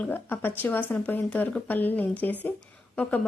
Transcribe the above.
ఆ పచ్చి వాసన పోయేంత వరకు పల్లీలు వేయించేసి ఒక